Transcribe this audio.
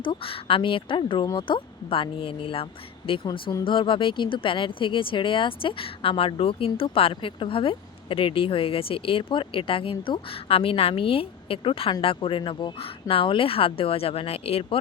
আমি একটা ডো মতো বানিয়ে নিলাম। দেখুন সুন্দরভাবে কিন্তু প্যানের থেকে ছেড়ে আসছে, আমার ডো কিন্তু পারফেক্টভাবে রেডি হয়ে গেছে। এরপর এটা কিন্তু আমি নামিয়ে একটু ঠান্ডা করে নেব, না হলে হাত দেওয়া যাবে না। এরপর।